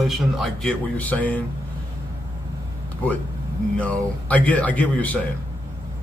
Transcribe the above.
I get what you're saying, but no, I get what you're saying.